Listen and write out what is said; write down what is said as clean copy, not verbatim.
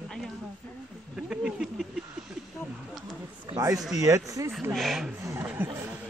Weiß die jetzt?